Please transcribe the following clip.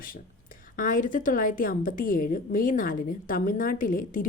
1957 May 4-ന് തമിഴ്നാട്ടിലെ